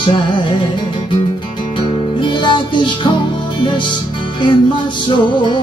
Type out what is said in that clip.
Side. Like there's calmness in my soul.